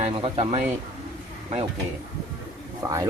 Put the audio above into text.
มันก็จะไม่โอเค สาย